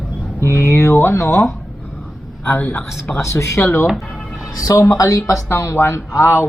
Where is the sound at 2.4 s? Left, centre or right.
Left.